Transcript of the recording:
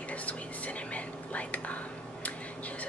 The sweet cinnamon, like, use.